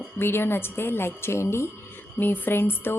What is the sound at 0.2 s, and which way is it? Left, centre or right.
Speech, left.